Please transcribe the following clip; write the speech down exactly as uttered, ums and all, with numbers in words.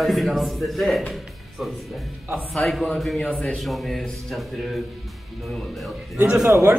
イスが乗ってて、そうですね。あ、最高の組み合わせ証明しちゃってる飲み物だよって。え、じゃあさ、割